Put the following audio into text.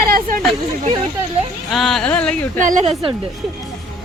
ആ, അത് നല്ല ക്യൂട്ട്. നല്ല രസമുണ്ട്.